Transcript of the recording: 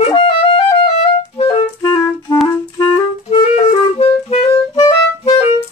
(no speech)